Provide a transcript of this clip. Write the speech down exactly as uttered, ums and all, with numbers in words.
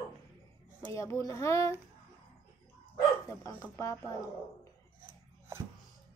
Mayabo na ha. Sabang kang papa.